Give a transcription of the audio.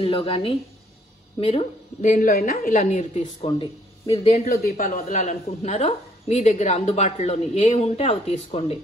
కానీ మీరు దేనిలో అయినా ఇలా నీరు తీసుకోండి. మీరు దేంట్లో దీపాలు వదలాలనుకుంటున్నారో మీ దగ్గర అందుబాటులోని ఏ ఉంటే అవి తీసుకోండి.